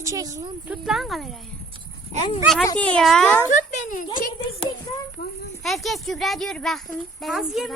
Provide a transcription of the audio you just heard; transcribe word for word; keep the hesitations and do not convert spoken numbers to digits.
Çek. Tut lan kamerayı. Hadi ya. Tut beni. Çek bizi. Herkes Kübra diyor bakın. Benim.